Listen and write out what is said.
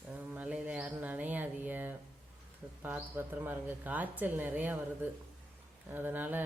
மழையில் யாரும் நனையாதீங்க, பார்த்து பத்திரமா இருங்க. காய்ச்சல் நிறையா வருது, அதனால்.